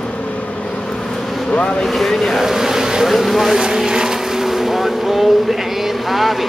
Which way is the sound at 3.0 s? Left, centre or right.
Centre.